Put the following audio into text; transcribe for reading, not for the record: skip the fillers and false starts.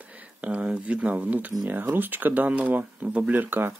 Видна внутренняя огрузочка данного воблерка.